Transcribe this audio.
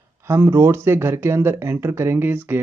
हम रोड से घर के अंदर एंटर करेंगे इस गेट।